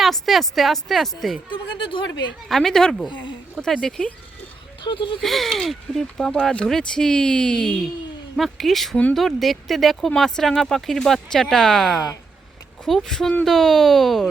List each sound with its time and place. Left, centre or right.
0.0 s speech: centre
1.5 s speech: left
2.5 s speech: centre
4.8 s speech: left
5.2 s speech: centre